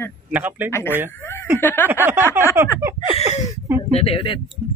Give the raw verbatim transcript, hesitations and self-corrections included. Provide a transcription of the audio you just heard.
Naka-play na po yan. Dali ulit.